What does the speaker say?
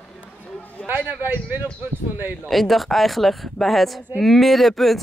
Bijna bij het middelpunt van Nederland. Ik dacht eigenlijk bij het middenpunt.